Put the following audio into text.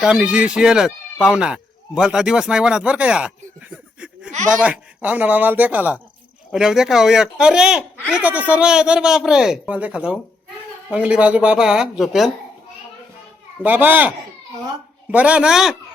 कामनी जी शियलच पाहुणा भलता दिवस नाही वनात बरं का या बाबा आमना बाबाला देखाला. अरे देखा हो एक. अरे इथं तर सर्व आहे. अरे बापरे, मला देखा जाऊ अंगली बाजू बाबा झोपेल. बाबा बरा ना?